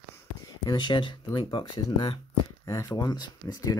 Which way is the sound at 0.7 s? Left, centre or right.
Left.